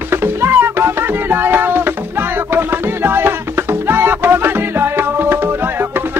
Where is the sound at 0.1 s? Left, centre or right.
Right.